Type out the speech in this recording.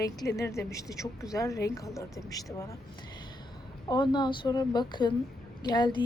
Renklenir demişti. Çok güzel renk alır demişti bana. Ondan sonra bakın geldiği.